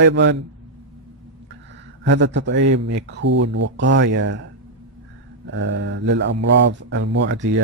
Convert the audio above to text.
أيضا هذا التطعيم يكون وقاية للأمراض المعدية.